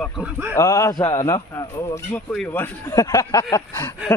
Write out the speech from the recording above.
Ako. Ah, sa ano? Ah, oh, wag mo ko iwan.